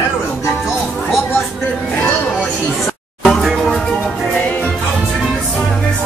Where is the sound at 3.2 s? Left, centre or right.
Centre.